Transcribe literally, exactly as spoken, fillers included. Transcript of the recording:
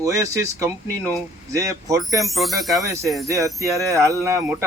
Oasis કંપનીનું જે ફોર્ટેમ product આવે છે, જે અત્યારે હાલના મોટા.